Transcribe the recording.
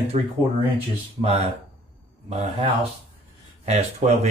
3/4 inches. My house has 12